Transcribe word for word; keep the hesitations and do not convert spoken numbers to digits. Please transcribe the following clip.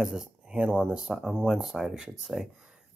Has a handle on the on one side, I should say.